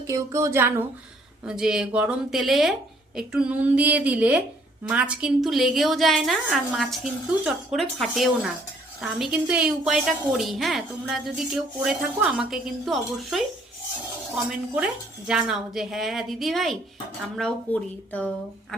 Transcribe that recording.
কেউ কেউ জানো যে গরম তেলে একটু নুন দিয়ে দিলে মাছ কিন্তু লেগেও যায় না আর মাছ কিন্তু চট করে ফাটেও না। তা আমি কিন্তু এই উপায়টা করি। হ্যাঁ, তোমরা যদি কেউ করে থাকো আমাকে কিন্তু অবশ্যই কমেন্ট করে জানাও যে হ্যাঁ দিদি ভাই আমরাও করি। তো।